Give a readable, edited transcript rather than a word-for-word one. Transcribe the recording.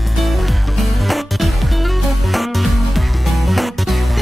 (no speech)